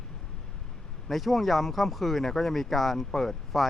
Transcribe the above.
ในช่วงยามค่ำคืนเนี่ยก็จะมีการเปิดไฟ